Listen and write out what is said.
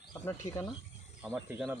আপনার ঠিকানা? আমার ঠিকানা।